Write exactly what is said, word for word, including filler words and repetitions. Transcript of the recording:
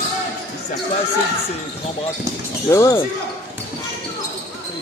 Il sert pas assez de ses grands bras. Mais ouais.